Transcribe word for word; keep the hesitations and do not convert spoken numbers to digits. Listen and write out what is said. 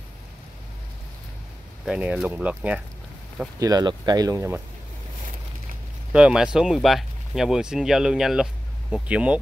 Cây này là lùng lực nha, rất chi là lực cây luôn nha mình. Rồi mã số mười ba, nhà vườn xin giao lưu nhanh luôn, một triệu mốt.